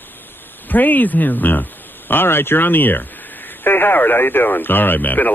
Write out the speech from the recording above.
Praise him. Yeah. All right, you're on the air. Hey, Howard, how you doing? All right, man. Been a